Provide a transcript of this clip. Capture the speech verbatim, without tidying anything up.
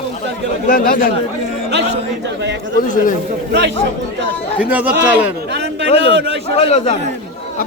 দেন দেন দেন পঁচিশশো। তিন হাজার চালের। হইলো যান।